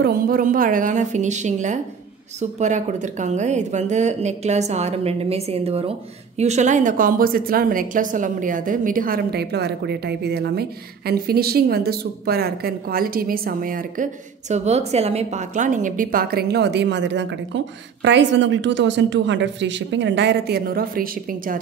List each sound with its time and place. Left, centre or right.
0.0 s a woman's voice: right